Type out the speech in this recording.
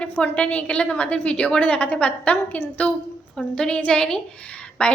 ফোনটা নিয়ে গেলে তোমাদের ভিডিও করে দেখাতে পারতাম, কিন্তু ফোন তো নিয়ে যায়নি।